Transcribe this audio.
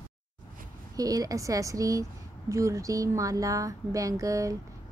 Hair accessories, jewellery, Mala, bangle.